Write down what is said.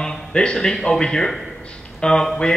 There's a link over here where